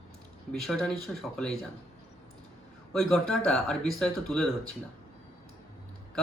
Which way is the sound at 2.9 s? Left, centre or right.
Centre.